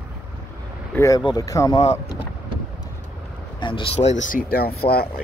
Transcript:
You're able to come up and just lay the seat down flat like